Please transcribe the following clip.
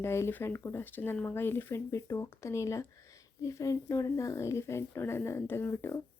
Elephant ಕೂಡ ಅಷ್ಟೇ, ನನ್ನ ಮಗ ಎಲಿಫೆಂಟ್ ಬಿಟ್ಟು ಹೋಗ್ತಾನೆ ಇಲ್ಲ. ಎಲಿಫೆಂಟ್ ನೋಡೋಣ, ಎಲಿಫೆಂಟ್ ನೋಡೋಣ ಅಂತಂದ್ಬಿಟ್ಟು.